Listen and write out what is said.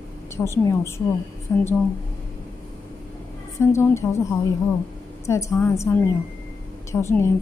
调试秒数分钟。分钟调试好以后，再长按3秒，调试年。